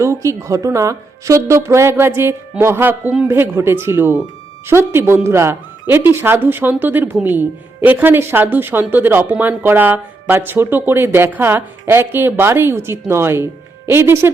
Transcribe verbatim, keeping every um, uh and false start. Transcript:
অলৌকিক ঘটনা সদ্য প্রয়াগরাজে মহাকুম্ভে ঘটেছিল। সত্যি বন্ধুরা, এটি সাধু সন্তদের ভূমি। এখানে সাধু সন্তদের অপমান করা বা ছোট করে দেখা একেবারেই উচিত নয়। এই দেশের।